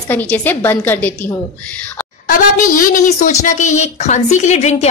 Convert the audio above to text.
इसका नीचे से बंद कर देती हूँ। अब आपने ये नहीं सोचना कि ये खांसी के लिए ड्रिंक।